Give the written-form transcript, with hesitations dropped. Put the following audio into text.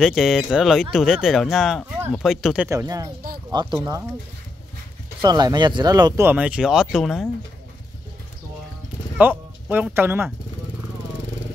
Thế chị tới lâu ít tu thế rồi nha, một phút ít tu thế rồi nha, ở tu nó. Sau lại mà giờ chỉ là lâu tua mà chỉ ở tu nữa. Ô, ôi ông trâu nữa mà.